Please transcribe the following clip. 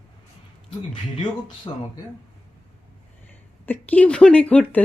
তুমি কি ভিডিও করতেছো আমাকে? তো কি মনে করতে?